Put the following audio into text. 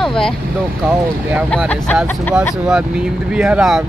हुआ है? धोखा हो गया हमारे साथ, सुबह सुबह नींद भी हराम।